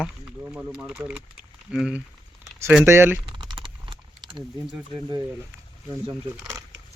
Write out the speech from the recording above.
దోమలు, మడతలు. సో ఎంత వేయాలి? దీంతో రెండు వేయాలి, 2 చెంచాలు.